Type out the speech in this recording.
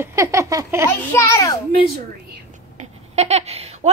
Hey, Shadow! Misery. What?